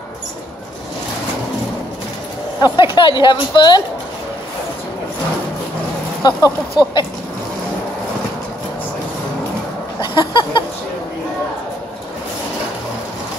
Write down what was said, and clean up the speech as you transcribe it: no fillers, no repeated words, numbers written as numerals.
Oh my God, you having fun? Oh boy.